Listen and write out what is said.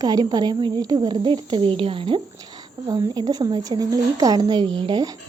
കാര്യം പറയാൻ വേണ്ടിയിട്ട് വെറുതെ എടുത്ത വീഡിയോ ആണ്. അപ്പം എന്താ സംഭവിച്ചത്, നിങ്ങൾ ഈ കാണുന്ന വീട്.